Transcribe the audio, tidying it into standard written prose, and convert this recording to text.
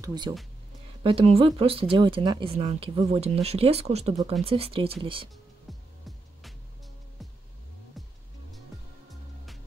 Узел. Поэтому вы просто делаете на изнанке. Выводим нашу леску, чтобы концы встретились.